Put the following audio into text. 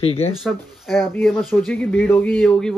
ठीक है। तो सब आप ये मत सोचिए कि भीड़ होगी ये होगी।